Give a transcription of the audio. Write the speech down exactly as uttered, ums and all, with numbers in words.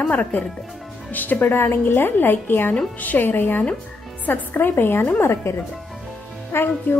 മറക്കരുത്. ഇഷ്ടപ്പെടുകയാണെങ്കിൽ ലൈക്ക് ചെയ്യാനും ഷെയർ ചെയ്യാനും സബ്സ്ക്രൈബ് ചെയ്യാനും മറക്കരുത്. Thank.